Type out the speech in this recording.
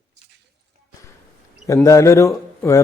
എന്തായാലും ഒരു വേറെ.